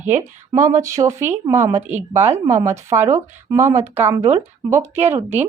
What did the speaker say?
Mohammad Shafi, Mohammad Iqbal, Mohammad Faruk, Mohammad Kamrul, Bakhtiyar Uddin.